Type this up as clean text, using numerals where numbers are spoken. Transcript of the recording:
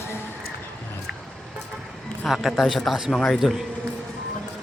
Akyat tayo sa taas, mga idol.